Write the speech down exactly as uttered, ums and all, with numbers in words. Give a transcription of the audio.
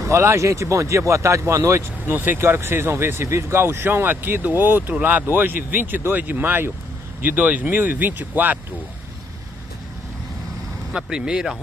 Olá, gente, bom dia, boa tarde, boa noite. Não sei que hora que vocês vão ver esse vídeo. Gauchão aqui do outro lado, hoje vinte e dois de maio de dois mil e vinte e quatro. A primeira.